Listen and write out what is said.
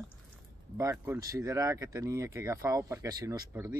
Va considerar que tenia que agafar-ho perquè si no es perdia.